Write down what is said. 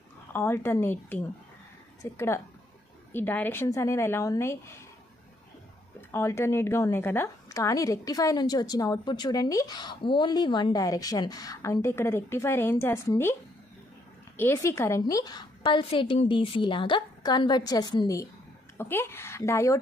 alternating. So ఇక్కడ ఈ directions అనేవి ఎలా ఉన్నాయి? ఆల్టర్నేట్గా ఉన్నాయి కదా. కానీ రెక్టిఫైర్ నుంచి వచ్చిన అవుట్పుట్ చూడండి, only one direction. అంటే ఇక్కడ రెక్టిఫైర్ ఏం చేస్తుంది? ఏసీ కరెంట్ని పల్సేటింగ్ డీసీ లాగా కన్వర్ట్ చేస్తుంది. Okay, diode.